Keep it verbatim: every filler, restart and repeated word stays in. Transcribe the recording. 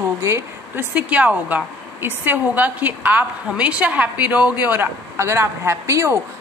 रहोगे तो इससे क्या होगा? इससे होगा कि आप हमेशा हैप्पी रहोगे और अगर आप हैप्पी हो।